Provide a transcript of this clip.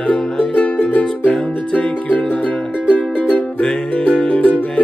Eye, it's bound to take your life. There's a